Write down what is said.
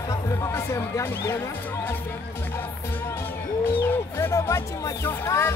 Umetoka sehemu gani Kenya? Fredo Bachi Machoka.